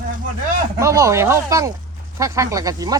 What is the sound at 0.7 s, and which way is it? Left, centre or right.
Speech, centre.